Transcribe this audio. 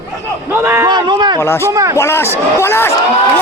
Palash, Palash, Palash.